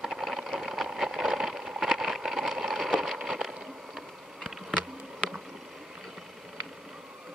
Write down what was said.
(no speech)